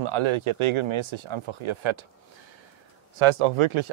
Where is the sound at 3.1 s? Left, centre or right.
Right.